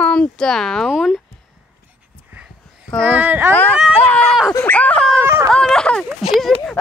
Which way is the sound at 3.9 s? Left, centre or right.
Left.